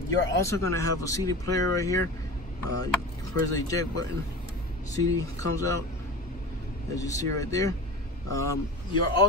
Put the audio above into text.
You're also going to have a CD player right here. You press the eject button, CD comes out, as you see right there. You're